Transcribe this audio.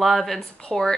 Love and support.